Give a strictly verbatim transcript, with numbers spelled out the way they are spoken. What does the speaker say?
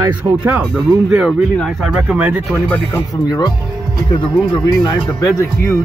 Nice hotel. The rooms there are really nice. I recommend it to anybody who comes from Europe because the rooms are really nice. The beds are huge.